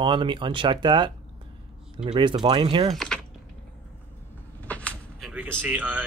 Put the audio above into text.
On, let me uncheck that. Let me raise the volume here. And we can see I